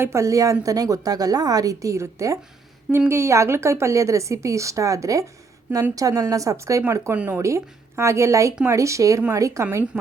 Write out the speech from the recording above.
ಪಲ್ಯ ಅಂತಲೇ ಗೊತ್ತಾಗಲ್ಲ, ಆ ರೀತಿ ಇರುತ್ತೆ. ನಿಮಗೆ ಈ ಹಾಗಲಕಾಯಿ ಪಲ್ಯದ ರೆಸಿಪಿ ಇಷ್ಟ ಆದರೆ ನನ್ನ ಚಾನಲ್ನ ಸಬ್ಸ್ಕ್ರೈಬ್ ಮಾಡ್ಕೊಂಡು ನೋಡಿ, ಹಾಗೆ ಲೈಕ್ ಮಾಡಿ, ಶೇರ್ ಮಾಡಿ, ಕಮೆಂಟ್ ಮಾಡಿ.